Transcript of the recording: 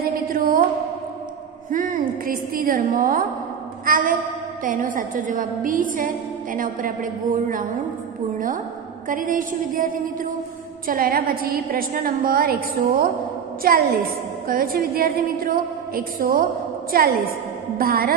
મિત્રો? ખ્રિસ્તી ધર્મ આવે, તો એનો સાચો જવાબ બી છે. તેના ઉપર આપણે ગોળ રાઉન્ડ પૂર્ણ કરી દઈશું વિદ્યાર્થી મિત્રો. ચલો, એના પછી પ્રશ્ન નંબર 140 કયો છે વિદ્યાર્થી મિત્રો? 140. ભારત.